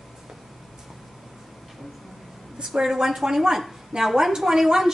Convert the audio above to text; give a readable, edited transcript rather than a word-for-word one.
The square root of 121. Now 121